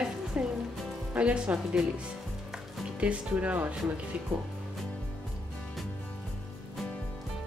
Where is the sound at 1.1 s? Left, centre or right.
Centre.